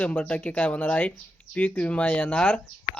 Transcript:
100% काय होणार आहे? पीक विमा येणार.